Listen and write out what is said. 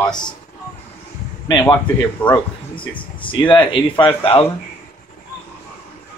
Boss. Man, walk through here broke. See that? 85,000?